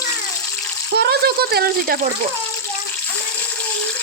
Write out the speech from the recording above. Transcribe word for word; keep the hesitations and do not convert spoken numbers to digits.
খরচ হোক, তেলের ছিটা পড়বো।